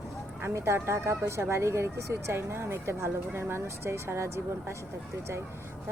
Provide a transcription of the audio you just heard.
আমি তার টাকা পয়সা বাড়ি গাড়ি কিছুই চাই না, আমি একটা ভালো মনের মানুষ চাই, সারা জীবন পাশে থাকতে চাই।